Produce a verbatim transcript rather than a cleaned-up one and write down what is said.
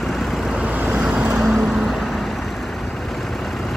(no speech)